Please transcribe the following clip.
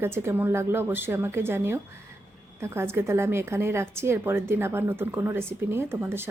কাছে কেমন লাগলো অবশ্যই আমাকে জানিও। দেখো আজকে তাহলে আমি এখানেই রাখছি, এরপরের দিন আবার নতুন কোনো রেসিপি নিয়ে তোমাদের।